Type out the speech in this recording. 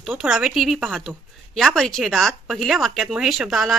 तो थोडा वेळ TV पाहतो. या परिच्छेदात पहिल्या वाक्यात महेश शब्द आला.